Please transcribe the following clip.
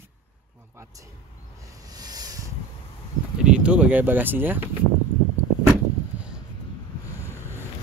Manfaat sih. Jadi itu bagian bagasinya.